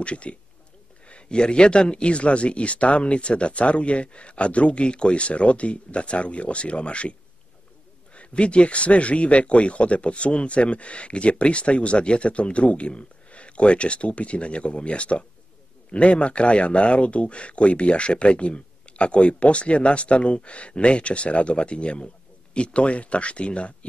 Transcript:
Učiti. Jer jedan izlazi iz tamnice da caruje, a drugi koji se rodi da caruje osiromaši. Vidjeh sve žive koji hode pod suncem, gdje pristaju za djetetom drugim, koje će stupiti na njegovo mjesto. Nema kraja narodu koji bijaše pred njim, a koji poslije nastanu neće se radovati njemu. I to je taština.